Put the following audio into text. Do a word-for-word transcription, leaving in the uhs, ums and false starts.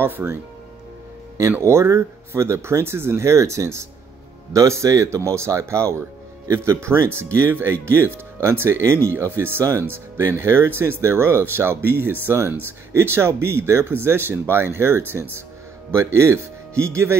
Offering. In order for the prince's inheritance, thus saith the Most High Power, if the prince give a gift unto any of his sons, the inheritance thereof shall be his sons. It shall be their possession by inheritance. But if he give a